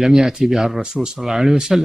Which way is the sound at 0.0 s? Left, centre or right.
Centre.